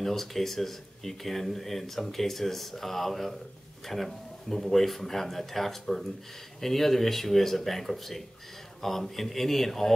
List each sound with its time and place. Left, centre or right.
0.0 s speech: centre